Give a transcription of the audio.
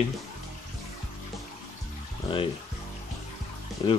Aí. Ele